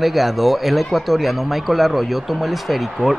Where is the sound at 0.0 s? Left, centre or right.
Centre.